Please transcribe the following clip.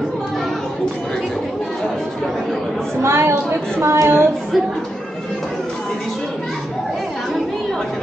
Smile, big smiles.